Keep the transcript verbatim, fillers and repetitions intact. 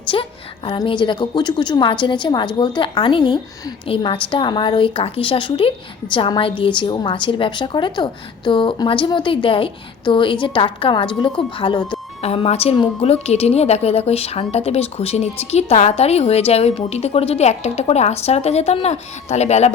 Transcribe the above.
আর আমি এই যে দেখো কুচু কুচু মাছ এনেছে, মাছ বলতে আনিনি, এই মাছটা আমার ওই কাকি শাশুড়ির জামাই দিয়েছে, ও মাছের ব্যবসা করে তো, তো মাঝে মধ্যেই দেয়। তো এই যে টাটকা মাছগুলো খুব ভালো। তো মাছের মুখগুলো কেটে নিয়ে দেখো, দেখো এই শানটাতে বেশ ঘষে নিচ্ছি, কি তাড়াতাড়ি হয়ে যায়। ওই বঁটিতে করে যদি একটা একটা করে আঁশ ছাড়াতে যেতাম না, তাহলে বেলা।